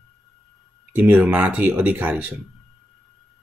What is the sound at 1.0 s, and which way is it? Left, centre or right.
Speech, right.